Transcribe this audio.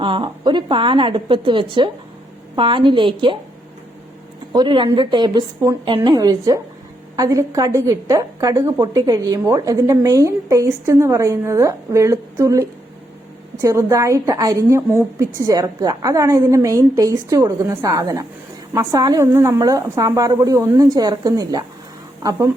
ഒരു പാൻ അടുപ്പത്ത് വെച്ച് പാനിലേക്ക് ഒരു 2 ടേബിൾ സ്പൂൺ എണ്ണ ഒഴിച്ച് അതിൽ കടുകിട്ട് കടുക് പൊട്ടിക്കഴിയുമ്പോൾ ഇതിന്റെ മെയിൻ ടേസ്റ്റ് എന്ന് പറയുന്നത് വെളുത്തുള്ളി ചെറുതായിട്ട് അരിഞ്ഞ് മൂപ്പിച്ച് ചേർക്കുക. അതാണ് ഇതിന്റെ മെയിൻ ടേസ്റ്റ് കൊടുക്കുന്ന സാധനം. മസാലയൊന്നും നമ്മൾ സാമ്പാർ പൊടി ഒന്നും ചേർക്കുന്നില്ല. അപ്പം